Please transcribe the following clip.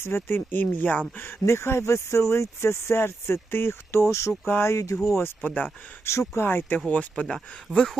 Святим ім'ям. Нехай веселиться серце тих, хто шукають Господа. Шукайте Господа.